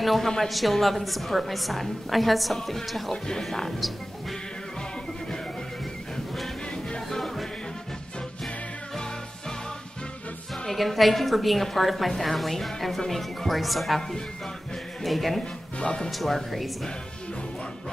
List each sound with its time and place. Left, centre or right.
0.0 s a woman's voice: centre
7.1 s music: centre
10.7 s a woman's voice: centre
15.0 s a woman's voice: centre
15.8 s speech: left
16.1 s a woman's voice: centre